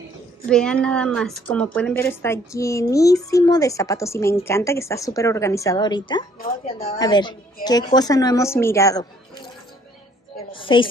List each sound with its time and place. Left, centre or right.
0.5 s a woman's voice: centre
10.5 s a woman's voice: left